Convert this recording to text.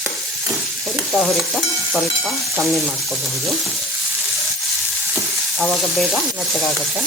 ಹುರಿತಾ ಹುರಿತಾ ಸ್ವಲ್ಪ ಕಮ್ಮಿ ಮಾಡ್ಕೋಬಹುದು. ಆವಾಗ ಬೇಗ ಮೆತ್ತಗಾಗುತ್ತೆ.